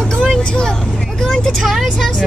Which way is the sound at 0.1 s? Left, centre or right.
Centre.